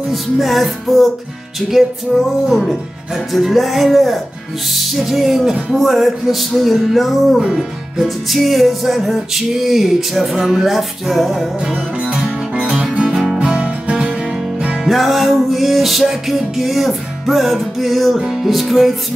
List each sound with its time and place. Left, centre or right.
0.1 s music: centre
3.3 s music: centre
5.8 s music: centre
11.7 s music: centre
14.9 s music: centre